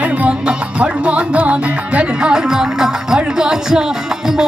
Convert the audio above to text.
Harmanla, harmandan, gel harmanla, hargaça.